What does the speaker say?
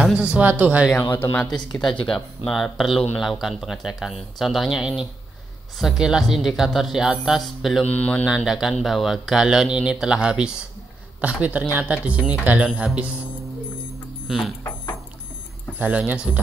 Dalam sesuatu hal yang otomatis kita juga perlu melakukan pengecekan. Contohnya ini, sekilas indikator di atas belum menandakan bahwa galon ini telah habis. Tapi ternyata di sini galon habis. Galonnya sudah.